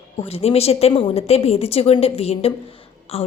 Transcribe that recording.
ഒരു നിമിഷത്തെ മൗനത്തെ ഭേദിച്ചുകൊണ്ട് വീണ്ടും.